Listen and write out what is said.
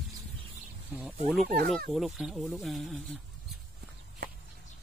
โอ้ลูกโอ้ลูกโอ้ลูกโอ้ลูก